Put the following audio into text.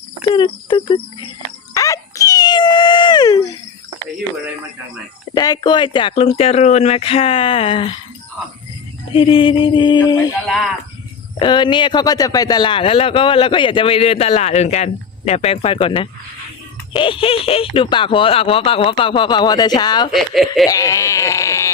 ตึ๊กตึ๊กตึ๊ก อากิน ไปหิ้วอะไรมาจากไหน ได้กล้วยจากลุงจรูนมาค่ะ ดีดีดีดี ไปตลาด เออเนี่ยเขาก็จะไปตลาดแล้วเราก็อยากจะไปเดินตลาดเหมือนกัน เดี๋ยวแปรงฟันก่อนนะ เฮ้เฮ้เฮ้ดูปากหัวปากหัวปากหัวปากหัวปากหัวแต่เช้า